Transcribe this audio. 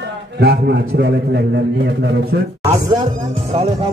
Rahmat chiroyli tilaklar, niyatlar uchun. Azizlar, Soliha.